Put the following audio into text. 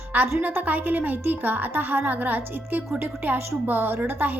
अर्जुन आता काय केले माहिती का? आता हा नागराज इतके खोटे खोटे अश्रू रडत आहे.